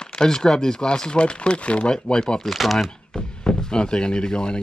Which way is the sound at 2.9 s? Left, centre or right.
Left.